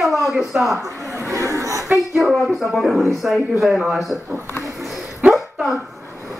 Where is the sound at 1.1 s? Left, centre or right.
Right.